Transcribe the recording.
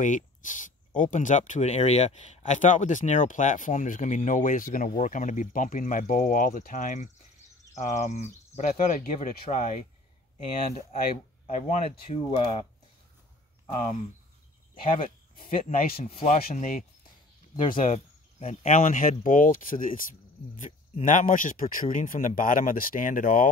Weight opens up to an area. I thought with this narrow platform, there's going to be no way this is going to work. I'm going to be bumping my bow all the time. But I thought I'd give it a try. And I wanted to have it fit nice and flush. And there's an Allen head bolt, so that it's not much is protruding from the bottom of the stand at all.